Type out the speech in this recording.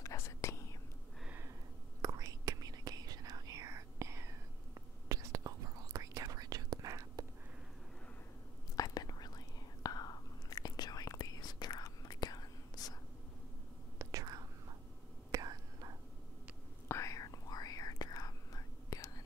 As a team. Great communication out here and just overall great coverage of the map. I've been really um, enjoying these drum guns. The drum gun. Iron Warrior drum gun.